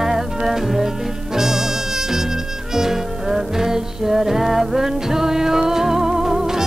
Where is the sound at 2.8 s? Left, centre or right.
Centre.